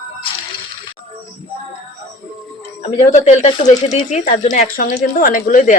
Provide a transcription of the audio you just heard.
আমি যেহেতু তেলটা একটু বেশি দিয়েছি, তার জন্য একসঙ্গে কিন্তু অনেকগুলোই দেওয়া।